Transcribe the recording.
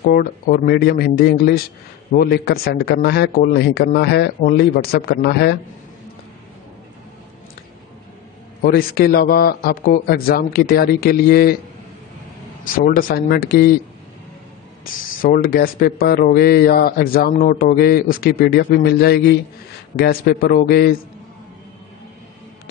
Code और medium Hindi English वो लिखकर सेंड करना है, कॉल नहीं करना है, ओनली व्हाट्सएप करना है। और इसके अलावा आपको एग्ज़ाम की तैयारी के लिए सोल्ड असाइनमेंट की sold gas paper हो गए या एग्ज़ाम नोट हो गए उसकी पीडीएफ भी मिल जाएगी। गैस पेपर हो गए।